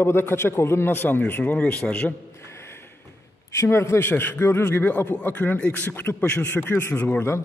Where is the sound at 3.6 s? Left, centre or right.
Left.